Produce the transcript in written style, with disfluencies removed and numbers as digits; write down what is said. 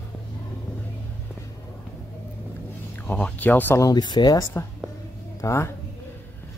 Ó, aqui é o salão de festa, tá?